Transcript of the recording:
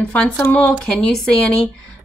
Find some more. Can you see any?